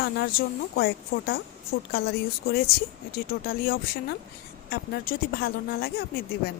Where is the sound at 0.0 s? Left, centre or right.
Left.